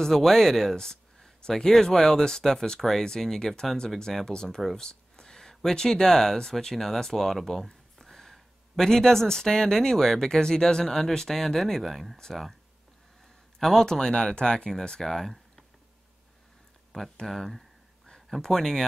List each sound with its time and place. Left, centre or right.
0.0 s speech: centre
4.3 s speech: centre
13.6 s speech: centre
14.9 s speech: centre
16.9 s speech: centre